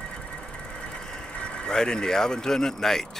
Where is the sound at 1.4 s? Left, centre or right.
Centre.